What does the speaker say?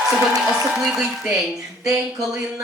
Сьогодні особливий день, день, коли.